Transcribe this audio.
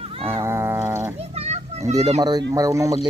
Hindi daw marunong.